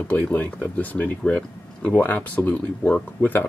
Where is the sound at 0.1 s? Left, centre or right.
Left.